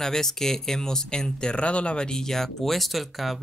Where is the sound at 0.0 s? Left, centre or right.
Centre.